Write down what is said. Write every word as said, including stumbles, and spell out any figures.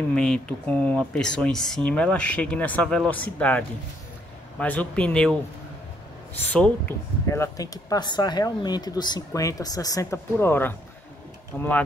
Com a pessoa em cima, ela chega nessa velocidade. Mas o pneu solto, ela tem que passar realmente dos cinquenta, sessenta por hora. Vamos lá.